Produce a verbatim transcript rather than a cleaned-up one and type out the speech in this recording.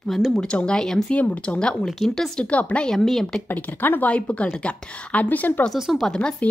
வந்து முடிச்சவங்க, எம்சிஏ முடிச்சவங்க, உங்களுக்கு இன்ட்ரெஸ்ட் இருக்குது அப்படின்னா எம்இ எம்டெக் படிக்கிறதுக்கான வாய்ப்புகள் இருக்குது. அட்மிஷன் ப்ராசஸும் பார்த்தோம்னா.